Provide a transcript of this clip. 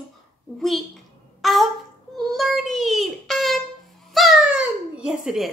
Week of learning and fun. Yes, it is.